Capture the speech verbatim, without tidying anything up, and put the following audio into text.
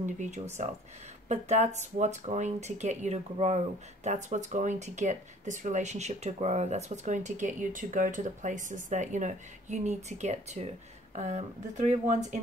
Individual self. But that's what's going to get you to grow. That's what's going to get this relationship to grow. That's what's going to get you to go to the places that, you know, you need to get to. Um, the Three of Wands in